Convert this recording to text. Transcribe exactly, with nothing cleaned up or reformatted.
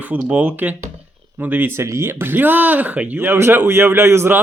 Футболки. Ну, дивіться, лє. Бляха! ю- Я вже уявляю зранку.